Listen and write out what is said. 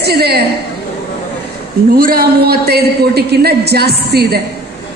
ಎಷ್ಟಿದೆ? 135 ಕೋಟಿಕ್ಕಿಂತ ಜಾಸ್ತಿ ಇದೆ.